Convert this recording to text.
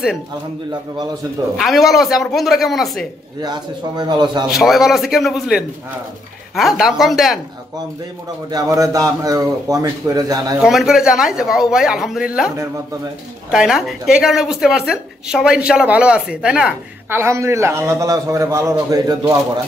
আলহামদুলিল্লাহ, আপনি ভালো আছেন তো? আমি ভালো আছি। আমার বন্ধুরা কেমন আছে? জি আছে, সবাই ভালো আছে। সবাই ভালো আছে, কেমনে বুঝলেন? হ্যাঁ, দাম কম দেন? কম দেই মোটামুটি, আমার দাম কমেন্ট করে জানাই, কমেন্ট করে জানাই যে বাবু ভাই আলহামদুলিল্লাহ ফোনের মাধ্যমে, তাই না? এই কারণে বুঝতে পারছেন সবাই ইনশাআল্লাহ ভালো আছে, তাই না? আলহামদুলিল্লাহ, আল্লাহ তাআলা সবাই ভালো রাখে, এটা দোয়া করা।